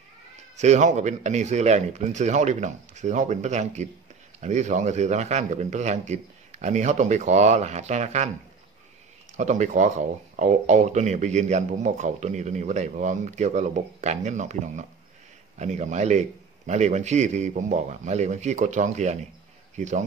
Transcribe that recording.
ชื่อเฮาก็เป็น อันนี้ชื่อแรกนี่เป็นชื่อเฮาเด้พี่น้อง ชื่อเฮาเป็นภาษาอังกฤษ อันที่สองก็ชื่อธนาคารก็เป็นภาษาอังกฤษ อันนี้เฮาต้องไปขอรหัสธนาคาร เฮาต้องไปขอเขา เอาตัวนี้ไปยืนยัน ผมเอาเข้าตัวนี้ ตัวนี้บ่ได้ เพราะว่ามันเกี่ยวกับระบบการเงินเนาะพี่น้องเนาะ อันนี้ก็หมายเลขบัญชีที่ผมบอกอะ หมายเลขบัญชีกดสองเทื่อนี่ ขีดสอง